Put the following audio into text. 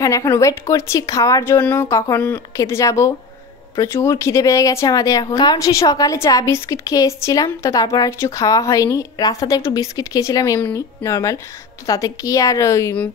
এখানে এখন ওয়েট করছি খাওয়ার জন্য, কখন খেতে যাব। প্রচুর খিদে পেয়ে গেছে আমাদের এখন, কারণ সেই সকালে চা বিস্কিট খেয়ে এসেছিলাম, তো তারপর আর কিছু খাওয়া হয়নি। রাস্তাতে একটু বিস্কিট খেয়েছিলাম এমনি নর্মাল, তো তাতে কি আর ওই।